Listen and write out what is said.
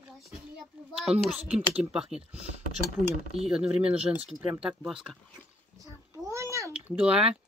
Он мужским таким пахнет. Шампунем. И одновременно женским. Прям так баско. Шампунем? Да.